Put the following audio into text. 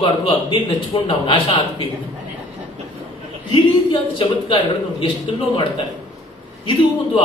ಅಗ್ನಿ ನಚ್ಕೊಂಡು ನಾವು ನಾಶ ಆಗ್ತೀವಿ. ಈ ರೀತಿಯಾದ ಚಮತ್ಕಾರಗಳನ್ನು ಎಷ್ಟನ್ನೋ ಮಾಡ್ತಾರೆ. ಇದು ಒಂದು.